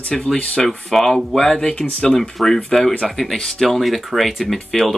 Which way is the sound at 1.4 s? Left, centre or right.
Centre.